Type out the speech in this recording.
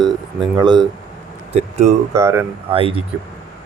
നിങ്ങൾ തെറ്റുകാരൻ ആയിരിക്കും.